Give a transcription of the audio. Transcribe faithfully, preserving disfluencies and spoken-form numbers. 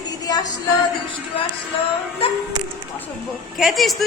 দিদি আসলো, দুষ্টু আসলো, অসভ্য। খেয়েছিস তুই?